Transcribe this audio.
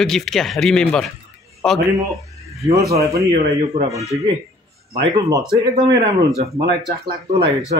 Gift क्या remember. अनि म भ्युवर्सहरूलाई पनि एउटा यो कुरा भन्छु कि भाइको भ्लग चाहिँ एकदमै राम्रो हुन्छ, मलाई चाखलाग्दो लागेको छ।